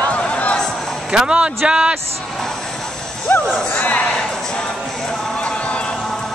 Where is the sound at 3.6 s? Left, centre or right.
Left.